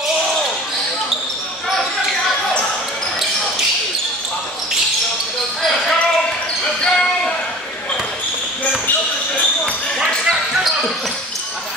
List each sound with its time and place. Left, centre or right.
6.8 s basketball bounce: centre